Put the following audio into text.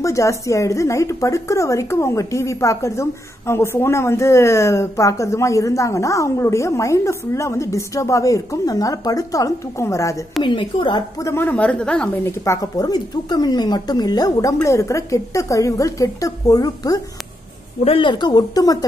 ஜாஸ்தி ஆயிடுது. நைட்டு படுக்கிற வரைக்கும் அவங்க டிவி பார்க்கறதும் அவங்க போனை வந்து பார்க்கறதுமா இருந்தாங்கன்னா அவங்களுடைய மைண்டு ஃபுல்லா வந்து டிஸ்டர்பாவே இருக்கும். அதனால படுத்தாலும் தூக்கம் வராது. தூக்கமின்மைக்கு ஒரு அற்புதமான மருந்து தான் நம்ம இன்னைக்கு பார்க்க போறோம். இது தூக்கமின்மை மட்டும் இல்ல, உடம்புல இருக்கிற கெட்ட கழிவுகள், கெட்ட கொழுப்பு, உடல்ல இருக்க ஒட்டுமொத்த